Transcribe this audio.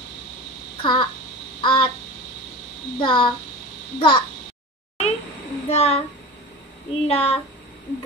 Ka, at, da, ga. Da, la,